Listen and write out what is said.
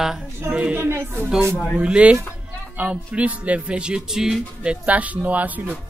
Les dos brûlés, en plus les vergetures, les taches noires sur le